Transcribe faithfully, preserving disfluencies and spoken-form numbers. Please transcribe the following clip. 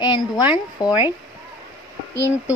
And one fourth into